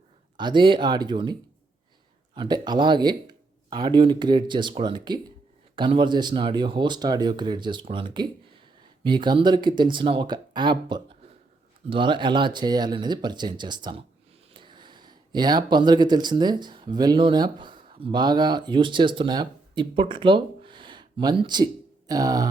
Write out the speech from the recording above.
అదే ఆడియోని, అంటే అలాగే ఆడియోని క్రియేట్ చేసుకోవడానికి, conversation audio, host audio create చేసుకోవడానికి మీకు అందరికీ తెలిసిన ఒక యాప్ ద్వారా ఎలా చేయాలి అనేది పరిచయం చేస్తాను. ఈ యాప్ అందరికీ తెలిసిందే, well known app, బాగా యూస్ చేస్తున్న యాప్. ఇప్పట్లో మంచి